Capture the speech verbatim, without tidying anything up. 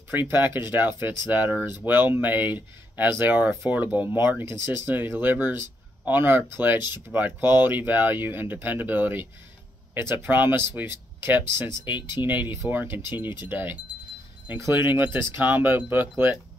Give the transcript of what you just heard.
Prepackaged outfits that are as well made as they are affordable. Martin consistently delivers on our pledge to provide quality, value, and dependability. It's a promise we've kept since eighteen eighty-four and continue today. Including with this combo booklet.